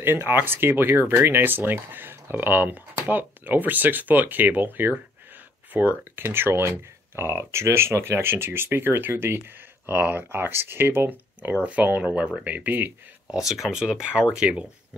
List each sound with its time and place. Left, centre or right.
0.0 s speech: right
13.3 s speech: centre